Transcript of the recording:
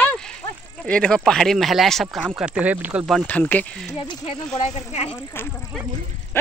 ये देखो पहाड़ी महिलाएं सब काम करते हुए बिल्कुल बन ठन के। ये अभी खेत में गोड़ाई करके।